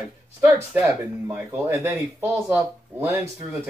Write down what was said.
Starts stabbing Michael, and then he falls off, lands through the